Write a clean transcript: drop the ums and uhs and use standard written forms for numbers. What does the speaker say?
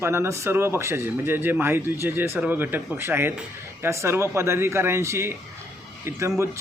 पानानं सर्व पक्षाचे, म्हणजे जे महायुतीचे जे सर्व घटक पक्ष आहेत, त्या सर्व पदाधिकाऱ्यांशी इत्यंभूत.